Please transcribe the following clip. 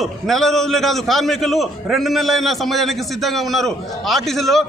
నెల రోజులే కాదు, కార్మికులు 2 నెలలైనా సమాజానికి సిద్ధంగా ఉన్నారు. ఆర్టీసీలో.